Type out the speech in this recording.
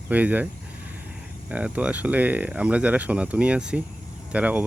হয়ে যায়। তো আসলে আমরা যারা সনাতনী আছি তারা।